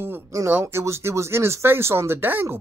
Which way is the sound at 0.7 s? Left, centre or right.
Right.